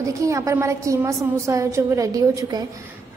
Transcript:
देखिए यहाँ पर हमारा कीमा समोसा है जो वो रेडी हो चुका है।